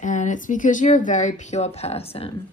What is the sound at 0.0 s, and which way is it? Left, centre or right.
Speech, left.